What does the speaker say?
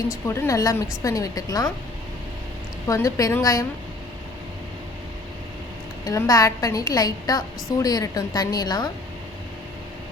போட்டு நல்லா மிக்ஸ் பண்ணி விட்டுக்கலாம். இப்போ வந்து பெருங்காயம் எல்லாம் ஆட் பண்ணிவிட்டு லைட்டாக சூடு ஏறட்டும் தண்ணியெல்லாம்.